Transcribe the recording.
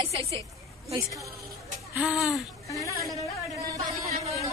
ऐसे ऐसे. हाँ.